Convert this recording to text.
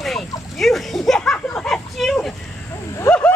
You, yeah, I left you.